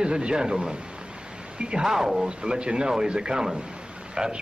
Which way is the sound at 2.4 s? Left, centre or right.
Right.